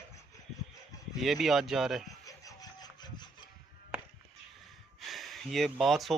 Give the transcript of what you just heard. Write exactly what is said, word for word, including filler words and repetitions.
ये भी आज जा रहा है। ये बात सौ।